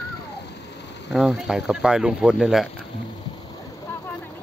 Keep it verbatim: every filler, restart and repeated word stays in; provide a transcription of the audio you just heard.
อ้าวถ่ายกับป้ายลุงพลนี่แหละ